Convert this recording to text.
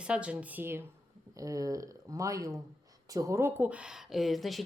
Саджанці маю цього року. Значить,